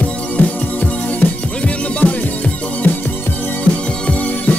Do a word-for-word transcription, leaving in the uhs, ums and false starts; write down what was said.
Bring in the body.